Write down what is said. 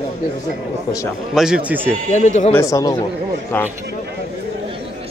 كلشي الله يجيب تيسير. الله يسلمك. نعم.